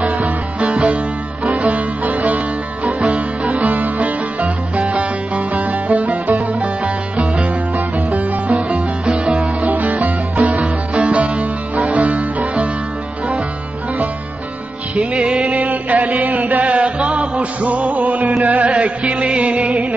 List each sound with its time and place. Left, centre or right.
0.0 s music: right
9.7 s music: right
15.0 s music: right